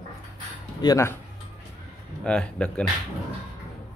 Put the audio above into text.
Yên nào. Đây, được cái này.